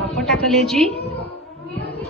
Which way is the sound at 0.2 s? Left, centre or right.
Centre.